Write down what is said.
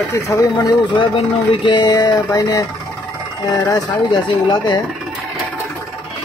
25-26 મણ જેવું સોયાબીનનું વીઘે ભાઈને રાસ આવી જશે એવું લાગે.